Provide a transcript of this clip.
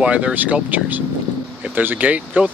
Why there are sculptures. If there's a gate, go.